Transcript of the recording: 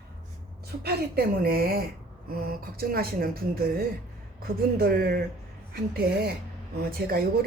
초파리 때문에 걱정하시는 분들, 그분들한테 제가 요거를.